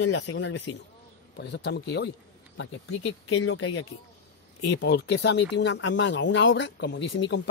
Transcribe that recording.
Enlace con el vecino. Por eso estamos aquí hoy, para que explique qué es lo que hay aquí y por qué se ha metido una mano a una obra, como dice mi compañero.